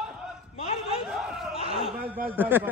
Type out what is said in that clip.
बस बस बस।